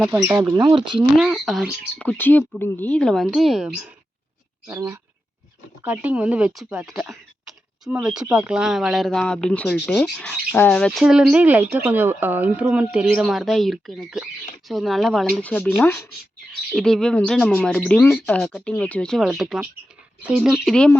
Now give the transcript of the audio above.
என்ன பண்ணிட்டேன் அப்படின்னா, ஒரு சின்ன குச்சியை பிடுங்கி இதில் வந்து பாருங்கள் கட்டிங் வந்து வச்சு பார்த்துட்டேன். சும்மா வச்சு பார்க்கலாம் வளருதா அப்படின்னு சொல்லிட்டு வச்சதுலேருந்தே லைட்டாக கொஞ்சம் இம்ப்ரூவ்மெண்ட் தெரிகிற மாதிரி தான் இருக்குது எனக்கு. ஸோ இது நல்லா வளர்ந்துச்சு அப்படின்னா இதையவே வந்து நம்ம மறுபடியும் கட்டிங் வச்சு வச்சு வளர்த்துக்கலாம். ஸோ இதே.